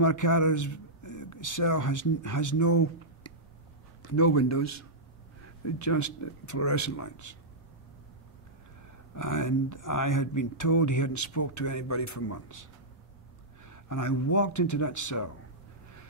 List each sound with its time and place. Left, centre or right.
0.0 s a man's voice: left
9.1 s speech: left
13.7 s speech: left